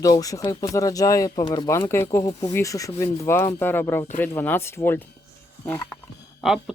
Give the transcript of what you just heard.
Довше хай позаряджає, павербанка якого повішу, щоб він 2 ампера брав, 3, 12 вольт. О. А.